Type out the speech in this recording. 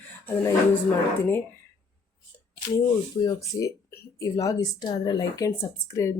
ಅದನ್ನು ಯೂಸ್ ಮಾಡ್ತೀನಿ. ನೀವು ಉಪಯೋಗಿಸಿ. ಈ ವ್ಲಾಗ್ ಇಷ್ಟ ಆದರೆ like and subscribe.